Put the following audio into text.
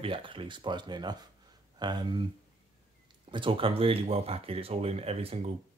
Actually, surprisingly enough. It's all come really well packaged. It's all in every single